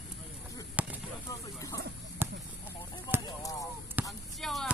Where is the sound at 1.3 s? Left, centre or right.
Centre.